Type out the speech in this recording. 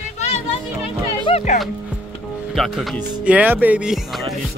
Bye, love you guys. Welcome. We got cookies. Yeah, baby. No, that means